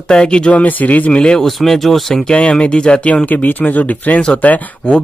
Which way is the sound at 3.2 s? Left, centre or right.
Left.